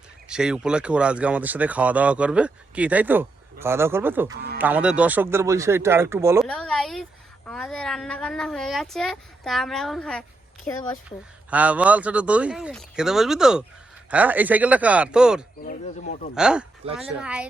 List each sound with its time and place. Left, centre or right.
0.3 s speech: centre
6.4 s a woman's voice: centre
10.7 s speech: centre
11.5 s speech: centre
15.6 s speech: left
16.3 s speech: centre
16.8 s speech: right
17.2 s speech: centre